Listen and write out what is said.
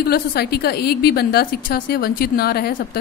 Society का एक भी बंदा शिक्षा से वंचित ना रहे, सब तक।